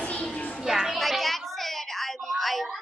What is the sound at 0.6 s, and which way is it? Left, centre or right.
Children playing, centre.